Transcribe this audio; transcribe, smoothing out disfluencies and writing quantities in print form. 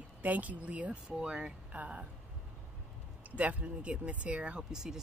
Thank you, Leah, for definitely getting this hair. I hope you see this.